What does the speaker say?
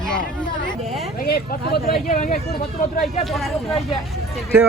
10 10 ரூபாய்க்கு வாங்க, 10 10 ரூபாய்க்கு, 10 10 ரூபாய்க்கு. சரி.